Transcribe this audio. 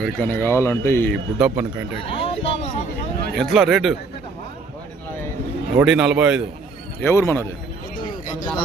ఎవరికైనా కావాలంటే ఈ బుడ్డప్పని కాంటాక్ట్. ఎట్లా రేటు? 1.45. ఏ ఊరు మనది?